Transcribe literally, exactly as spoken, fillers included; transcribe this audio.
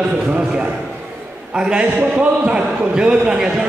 Personas que hay. Agradezco a todos, al Consejo de Planeación.